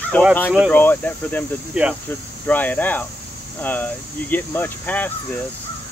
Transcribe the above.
Still time to draw it for them to dry it out. You get much past this.